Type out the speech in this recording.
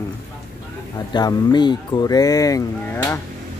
Ada mie goreng ya.